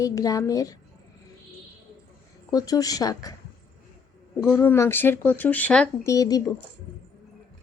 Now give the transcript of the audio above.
গ্রামের কচুর শাক, গরুর মাংসের কচুর শাক দিয়ে দিব।